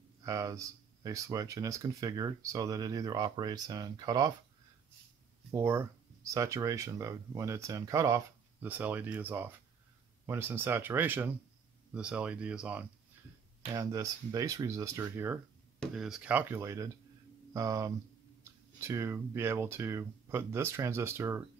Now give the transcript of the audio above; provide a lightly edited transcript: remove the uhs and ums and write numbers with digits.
as a switch, and it's configured so that it either operates in cutoff or saturation mode. When it's in cutoff, this LED is off. When it's in saturation, this LED is on. And this base resistor here is calculated to be able to put this transistor